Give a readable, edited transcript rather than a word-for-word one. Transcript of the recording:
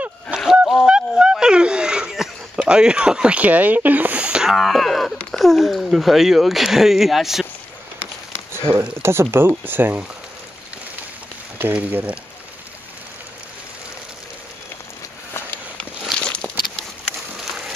Oh my leg. Are you okay? Are you okay? Yeah, So, that's a boat thing. I dare you to get it.